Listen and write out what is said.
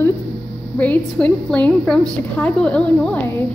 Ray Twin Flame from Chicago, Illinois.